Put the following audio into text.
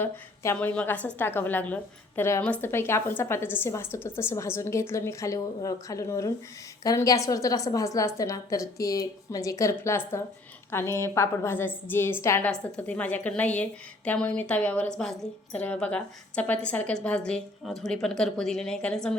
त्यामुळे मग असंच टाकावं लागलं. तर मस्तपैकी आपण चपात्या जसे भाजतो तर तसं भाजून घेतलं मी खालून वरून, कारण गॅसवर जर असं भाजलं असतं ना तर ते म्हणजे करपलं असतं. आणि पापड भाजायचं जे स्टँड असतं तर ते माझ्याकडे नाही आहे, त्यामुळे मी तव्यावरच भाजली. तर बघा चपातीसारख्याच भाजले, थोडी पण करपू दिली नाही, कारण.